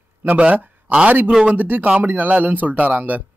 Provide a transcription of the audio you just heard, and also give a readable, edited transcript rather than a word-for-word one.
நம்ம ஆரி ப்ரோ வந்துட்டு காமெடி நல்லா இல்லைன்னு சொல்லிட்டாராங்க.